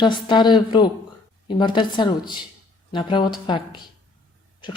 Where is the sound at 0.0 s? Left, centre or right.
Centre.